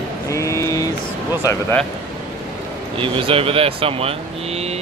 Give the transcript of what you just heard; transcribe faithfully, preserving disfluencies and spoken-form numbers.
He's was over there. He was over there somewhere.